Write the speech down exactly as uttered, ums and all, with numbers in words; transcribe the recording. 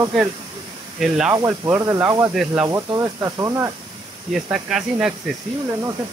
Creo que el, el agua, el poder del agua deslavó toda esta zona y está casi inaccesible, no sé.